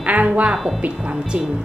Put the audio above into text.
อ้างว่าปกปิดความจริง